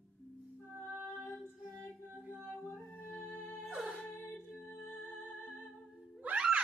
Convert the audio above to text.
And taken thy wages.